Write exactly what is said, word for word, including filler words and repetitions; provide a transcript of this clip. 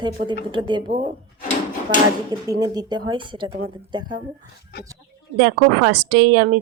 প্রদীপ দুটো দেবো বা আজকের দিনে দিতে হয় সেটা তোমাদের দেখাবো। দেখো, ফার্স্টেই আমি।